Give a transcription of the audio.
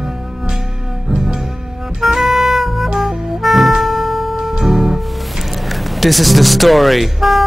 This is the story.